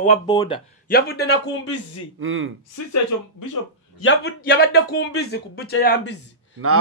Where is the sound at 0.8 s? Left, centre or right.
Left.